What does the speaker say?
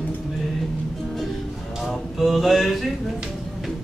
Me up a lazy river.